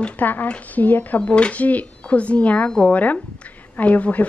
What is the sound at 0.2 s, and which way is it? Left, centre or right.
A woman's voice, left.